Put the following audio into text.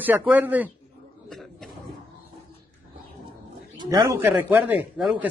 Se acuerde. De algo que recuerde, de algo que